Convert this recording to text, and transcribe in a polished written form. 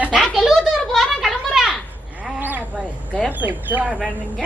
நான் கெழுவத்தூர் போறேன், கிளம்புறேன். போயிட்டு.